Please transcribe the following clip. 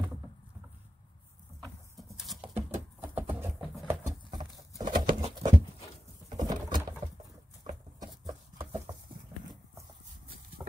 (no speech)